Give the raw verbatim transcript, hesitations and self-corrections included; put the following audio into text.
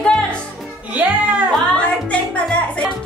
Girls! Yeah! One, ten pala.